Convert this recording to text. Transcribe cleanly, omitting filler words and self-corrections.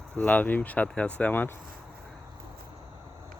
লাভিম সাথে আছে আমার।